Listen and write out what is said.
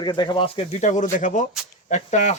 দেখাবো আজকে দুইটা গরু দেখাবো, একটা।